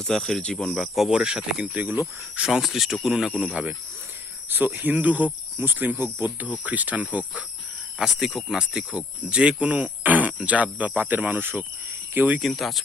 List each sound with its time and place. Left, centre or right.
0.0 s speech: centre
0.4 s speech: centre
0.7 s speech: centre; by 1.9 s right
2.5 s speech: centre
3.5 s speech: right
7.9 s speech: centre
8.5 s speech: centre; by 12.4 s right
12.4 s speech: centre